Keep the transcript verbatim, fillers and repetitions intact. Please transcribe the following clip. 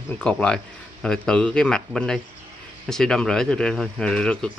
Mình cột lại rồi tự cái mặt bên đây nó sẽ đâm rễ từ đây thôi, rồi, rồi cực.